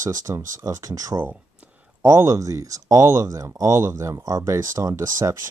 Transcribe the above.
Systems of control. All of these, all of them are based on deception.